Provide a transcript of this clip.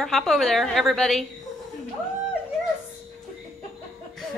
Hop over there, everybody. Oh, yes.